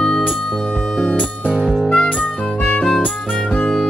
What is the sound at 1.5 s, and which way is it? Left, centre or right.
Music, centre.